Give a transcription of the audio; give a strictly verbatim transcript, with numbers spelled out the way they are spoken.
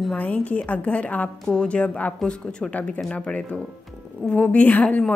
बनवाएं कि अगर आपको जब आपको उसको छोटा भी करना पड़े तो वो भी हल।